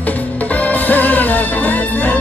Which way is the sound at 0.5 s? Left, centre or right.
Left.